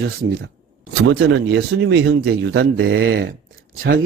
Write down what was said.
주셨습니다. 두 번째는 예수님의 형제 유다인데 자기